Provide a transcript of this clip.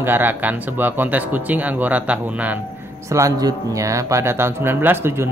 Menyelenggarakan sebuah kontes kucing Anggora tahunan. Selanjutnya, pada tahun 1976,